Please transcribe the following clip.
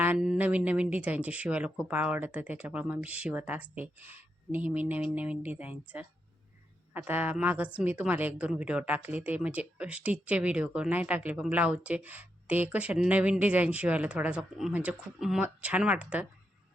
नवीन नवीन डिझाईनचे शिवायला खूप आवडतं, त्याच्यामुळं मग मी शिवत असते नेहमी नवीन नवीन डिझाईनचं. आता मागंच मी तुम्हाला एक दोन व्हिडिओ टाकले, ते म्हणजे स्टिचचे व्हिडिओ नाही टाकले, पण ब्लाऊजचे ते कसे नवीन डिझाईन शिवायला थोडासा म्हणजे खूप छान वाटतं.